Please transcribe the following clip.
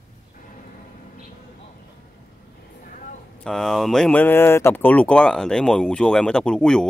Mới tập câu lục các bác ạ. Đấy, mồi ủ chua em mới tập câu lục. Ui dồi.